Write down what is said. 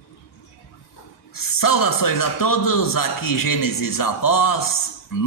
Saudações a todos, aqui Gênesis a Voz.